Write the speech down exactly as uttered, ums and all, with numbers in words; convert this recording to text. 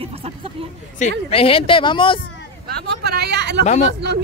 Sí, gente, vamos. Vamos para allá. Los, vamos. Los, los